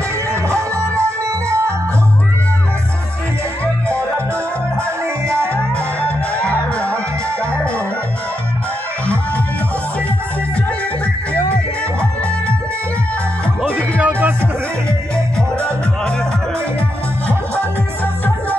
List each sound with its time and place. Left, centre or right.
0.3 s music: right
5.5 s music: centre
13.9 s music: right
17.3 s music: left